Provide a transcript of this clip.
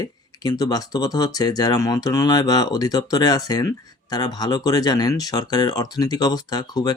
কিন্তু বাস্তবতা হচ্ছে, যারা মন্ত্রণালয় বা অধিদপ্তরে আছেন তারা ভালো করে জানেন সরকারের অর্থনৈতিক অবস্থা খুব।